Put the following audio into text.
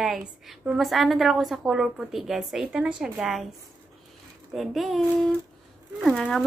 Guys. Pero mas ano dala ko sa color puti, guys. So, ito na siya, guys. Tede. Nangangamoy.